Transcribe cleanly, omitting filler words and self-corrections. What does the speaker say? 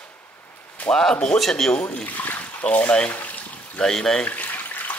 Quá bố xe điếu to này, dày này.